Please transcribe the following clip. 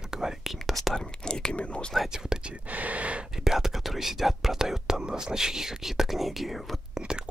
Говоря, какими-то старыми книгами. Ну, знаете, вот эти ребята, которые сидят, продают там значки, какие-то книги, вот.